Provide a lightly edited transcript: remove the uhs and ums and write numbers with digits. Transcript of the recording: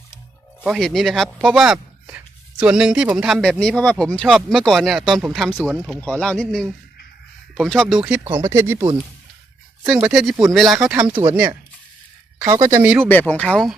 เพราะเหตุนี้เลยครับ เพราะว่า ส่วนหนึ่งที่ผมทำแบบนี้เพราะว่าผมชอบเมื่อก่อนเนี่ยตอนผมทำสวนผมขอเล่านิดนึง ผมชอบดูคลิปของประเทศญี่ปุ่น ซึ่งประเทศญี่ปุ่นเวลาเขาทำสวนเนี่ย เขาก็จะมีรูปแบบของเขา